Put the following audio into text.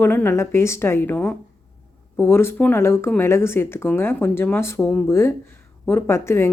நல்லா பேஸ்ட் ஆகிடும். இப்போ ஒரு ஸ்பூன் அளவுக்கு மிளகு சேர்த்துக்கோங்க. கொஞ்சமாக சோம்பு, ஒரு 10.